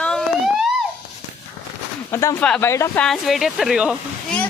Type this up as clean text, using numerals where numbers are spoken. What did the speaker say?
మొత్తం బయట fans wait చేస్తారు ఇగో.